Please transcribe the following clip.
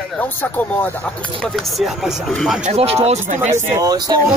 Não se acomoda, acostuma vencer, rapaziada. É gostoso, velho, vencer.